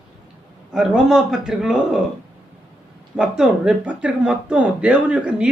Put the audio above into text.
ఆ రోమా పత్రికలో మొత్తం పత్రిక మొత్తం దేవుని యొక్క నీతి.